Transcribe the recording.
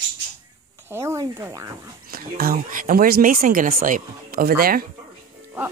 Kayla and Brianna. Oh, and where's Mason going to sleep? Over there? Well,